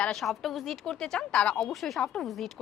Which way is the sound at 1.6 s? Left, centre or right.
Centre.